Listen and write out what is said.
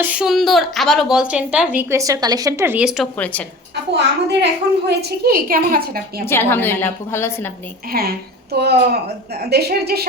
সুন্দর আবারও বল চেনটা রিকোয়েস্টের কালেকশনটা রিস্টক করেছেন। আপু, আমাদের এখন হয়েছে কি, কেমন আছেন আপনি? জি আলহামদুলিল্লাহ আপু, ভালো আছেন আপনি? হ্যাঁ, তো দেশের যে